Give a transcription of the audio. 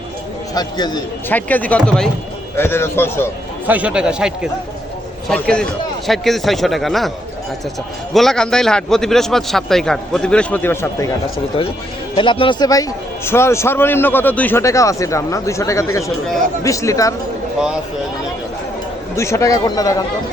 60 KG. 60 KG কত ভাই? এই যে 600। 600 টাকা 60 KG. 60 KG, 60 KG 600 টাকা না? আচ্ছা আচ্ছা। গোলাকান্দাইল হাট প্রতি বৃহস্পতি সাপ্তাহিক হাট, প্রতি বৃহস্পতিবার সাপ্তাহিক হাট। আচ্ছা, বুঝতে পারছি। তাহলে আপনার হচ্ছে ভাই সর্বনিম্ন কত? 200 টাকাও আছে দাম না? 200 টাকা থেকে শুরু, 20 লিটার। 200 টাকা কোনটা দেখান তো।